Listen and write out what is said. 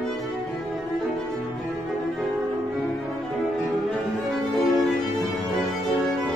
(no speech)